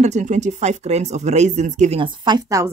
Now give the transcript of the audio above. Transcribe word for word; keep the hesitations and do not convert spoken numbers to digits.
hundred twenty-five grams of raisins, giving us five thousand.